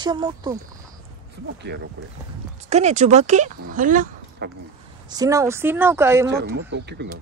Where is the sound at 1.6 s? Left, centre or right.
Right; by 6.2 s centre.